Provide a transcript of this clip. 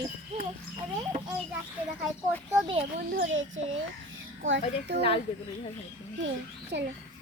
হ্যাঁ, এবার এই গাছটা দেখায় কত বেগুন ধরেছে, কত লাল বেগুন। হ্যাঁ, চলো।